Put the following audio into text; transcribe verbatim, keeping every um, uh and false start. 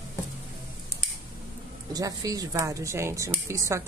Já fiz vários, gente, não fiz só